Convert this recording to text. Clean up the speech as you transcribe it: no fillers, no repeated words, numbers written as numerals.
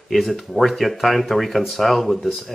Is it worth your time to reconcile with this